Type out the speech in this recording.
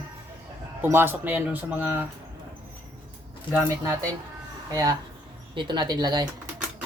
Pumasok na yan dun sa mga gamit natin. Kaya dito natin ilagay.